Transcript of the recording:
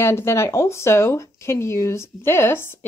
And then I also can use this.